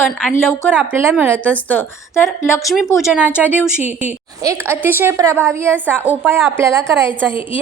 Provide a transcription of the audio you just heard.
आणि लवकर आपल्याला मिळत असतं. तर लक्ष्मीपूजनाच्या दिवशी एक अतिशय प्रभावी असा उपाय आपल्याला करायचा आहे.